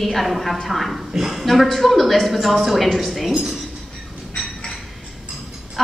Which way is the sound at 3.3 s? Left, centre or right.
Centre.